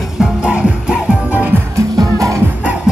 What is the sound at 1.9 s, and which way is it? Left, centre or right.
Music, right.